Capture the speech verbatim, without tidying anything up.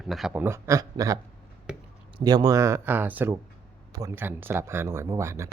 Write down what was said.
นะครับผมเนาะอ่ะนะครับ เดี๋ยวมาอ่าสรุปผลกันสลับฮานอยเมื่อวานนะ